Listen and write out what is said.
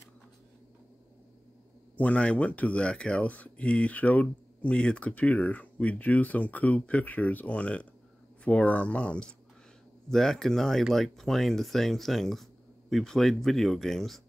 When I went to Zach's house, he showed me his computer. We drew some cool pictures on it for our moms. Zach and I liked playing the same things. We played video games.